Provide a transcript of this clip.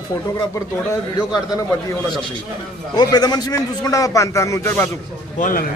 Photographer थोडा video काढताना मध्ये येऊ नका प्लीज. हो, పెద్ద మనిషి, మేము చూసుకుంటాం అంత నువ్వు బాజు.